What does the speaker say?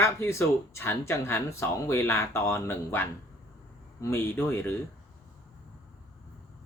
ระภิกษุฉันจังหันสองเวลาต่อหนึ่งวัน มีด้วยหรือ?